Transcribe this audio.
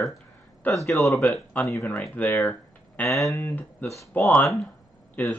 It does get a little bit uneven right there. And the spawn is